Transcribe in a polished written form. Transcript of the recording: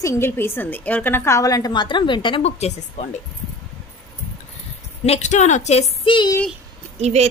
Single piece ఉంది. ఎవరికైనా కావాలంటే మాత్రం వెంటనే బుక్ చేసేసుకోండి. నెక్స్ట్ వన్ వచ్చేసి ఇవే.